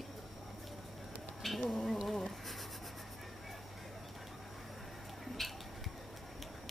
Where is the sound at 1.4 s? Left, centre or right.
Centre.